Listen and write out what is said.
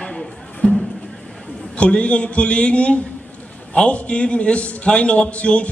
Kolleginnen und Kollegen, aufgeben ist keine Option.